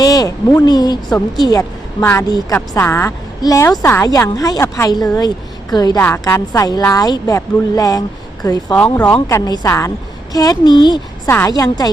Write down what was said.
มุนี สมเกียรติ มาดีกับสา แล้วสายังให้อภัยเลย เคยด่ากันใส่ร้ายแบบรุนแรง เคยฟ้องร้องกันในศาลเคสนี้สายังใจ